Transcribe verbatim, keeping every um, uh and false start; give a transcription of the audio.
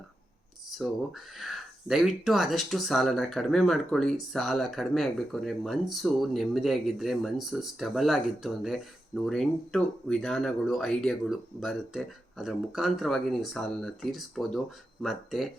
So ದಯವಿಟ್ಟು ಆದಷ್ಟು ಸಾಲನ ಕಡಿಮೆ ಮಾಡ್ಕೊಳ್ಳಿ. ಸಾಲ ಕಡಿಮೆ ಆಗಬೇಕು ಅಂದರೆ ಮನಸ್ಸು ನೆಮ್ಮದಿಯಾಗಿದ್ದರೆ, ಮನಸ್ಸು ಸ್ಟೆಬಲ್ ಆಗಿತ್ತು ಅಂದರೆ ನೂರೆಂಟು ವಿಧಾನಗಳು, ಐಡಿಯಾಗಳು ಬರುತ್ತೆ. ಅದರ ಮುಖಾಂತರವಾಗಿ ನೀವು ಸಾಲನ ತೀರಿಸ್ಬೋದು. ಮತ್ತು.